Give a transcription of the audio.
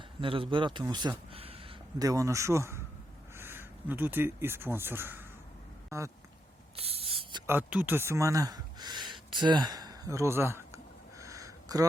Не розбиратимуся, де воно що. Ну, тут і спонсор. А тут ось у мене це роза.